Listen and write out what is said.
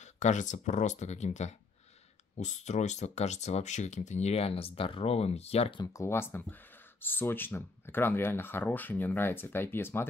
Кажется просто каким-то... Устройство кажется вообще каким-то нереально здоровым, ярким, классным, сочным. Экран реально хороший, мне нравится. Это IPS матрица.